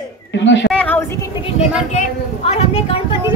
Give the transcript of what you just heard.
हाउसी की टिकट लेकर के और हमने गणपति।